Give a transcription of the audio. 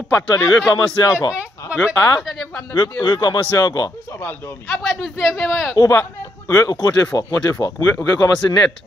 Pa tande, rekòmanse ankò. Ah? Rekòmanse ankò. Aprè 12 leve manyòk. Ou pa, konte fò, konte fò. Rekòmanse nèt.